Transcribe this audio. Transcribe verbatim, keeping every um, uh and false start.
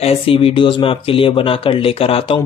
ऐसी वीडियोस मैं आपके लिए बनाकर लेकर आता हूँ।